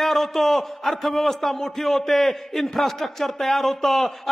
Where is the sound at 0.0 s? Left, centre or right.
Centre.